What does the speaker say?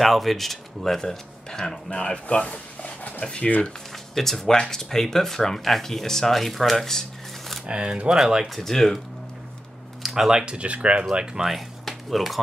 Salvaged leather panel. Now I've got a few bits of waxed paper from Aki Asahi products, and what I like to do, I like to just grab like my little